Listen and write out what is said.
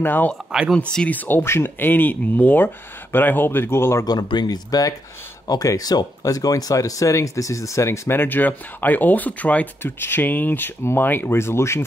Now I don't see this option anymore, but I hope that Google are going to bring this back. Okay, so let's go inside the settings. This is the settings manager. I also tried to change my resolution.